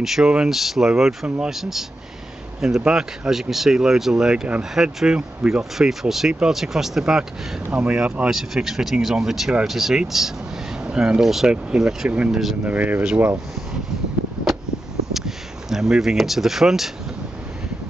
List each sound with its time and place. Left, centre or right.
0.0 s speech: centre; by 13.0 s right
15.1 s speech: centre